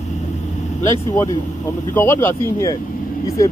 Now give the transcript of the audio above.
Let's see what is, because what we are seeing here is a